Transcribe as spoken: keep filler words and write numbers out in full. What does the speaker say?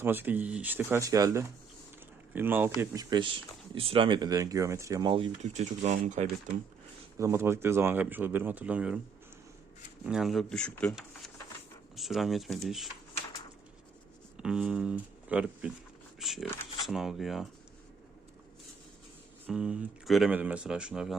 Matematikte işte kaç geldi? yirmi altı yetmiş beş. Sürem yetmedi geometriye. Mal gibi Türkçe çok zamanımı kaybettim. Ya da matematikte zaman kaybetmiş olabilirim, hatırlamıyorum. Yani çok düşüktü. Sürem yetmedi hiç. Hmm, garip bir şey sınavdı ya. Hmm, göremedim mesela şunları falan.